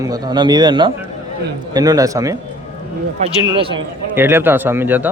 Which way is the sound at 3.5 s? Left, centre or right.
Centre.